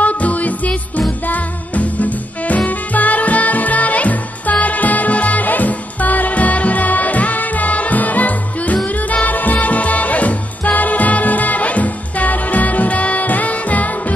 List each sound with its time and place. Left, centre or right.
0.0 s music: left